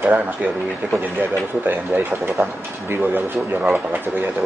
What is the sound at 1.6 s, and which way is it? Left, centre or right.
Speech, right.